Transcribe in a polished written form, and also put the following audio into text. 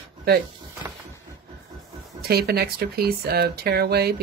But tape an extra piece of tearaway.